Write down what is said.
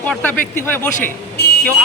কর্তা ব্যক্তি হয়ে বসে কেউ।